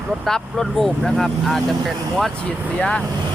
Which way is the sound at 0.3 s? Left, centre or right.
Centre.